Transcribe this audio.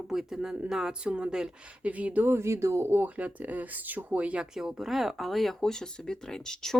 Робити на цю модель відео-огляд, з чого і як я обираю, але я хочу собі тренч. Чому?